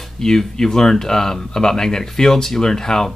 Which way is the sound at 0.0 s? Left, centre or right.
Centre.